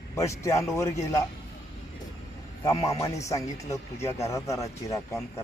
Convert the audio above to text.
बस स्टँडवर गेला का मामाने सांगितलं, तुझ्या घरादाराची राखण कर.